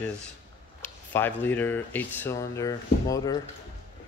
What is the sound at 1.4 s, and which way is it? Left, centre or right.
Speech, centre.